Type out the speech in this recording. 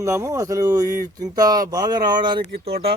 అసలు ఈ ఇంత బాగా రావడానికి తోట.